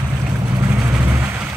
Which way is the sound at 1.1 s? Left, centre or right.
Right.